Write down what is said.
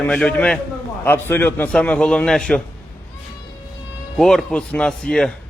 Людьми. Абсолютно саме головне, що корпус у нас є.